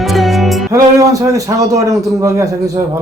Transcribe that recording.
Hello everyone, সবাইকে স্বাগত একটা নতুন ব্লগে। আশা করি সবাই ভালো।